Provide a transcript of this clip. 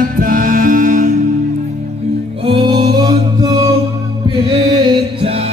Untuk.